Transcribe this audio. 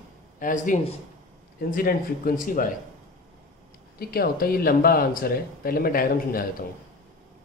As the incident frequency Y. ठीक, क्या होता है, ये लंबा आंसर है, पहले मैं डायग्राम समझा देता हूँ।